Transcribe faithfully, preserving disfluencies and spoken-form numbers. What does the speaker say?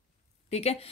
ठीक है।